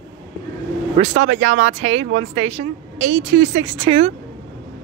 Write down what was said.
We'll stop at Yau Ma Tei, one station. A262.